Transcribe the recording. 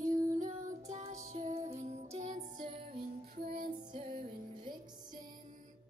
You know Dasher and Dancer and Prancer and Vixen.